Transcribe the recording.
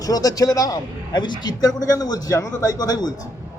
দশরথের ছেলে রাম। আমি বলছি চিৎকার করে কেন বলছি? আমি তো তাই কথাই বলছি।